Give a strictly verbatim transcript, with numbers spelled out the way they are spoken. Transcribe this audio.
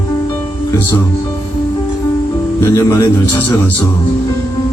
그래서 몇 년 만에 널 찾아가서.